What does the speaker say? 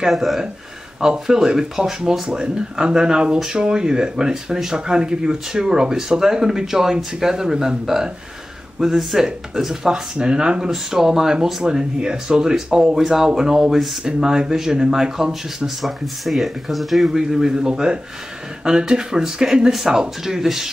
Together. I'll fill it with posh muslin and then I will show you it when it's finished. I'll kind of give you a tour of it. So they're going to be joined together, remember, with a zip as a fastening, and I'm going to store my muslin in here so that it's always out and always in my vision, in my consciousness, so I can see it, because I do really, really love it. And a difference getting this out to do this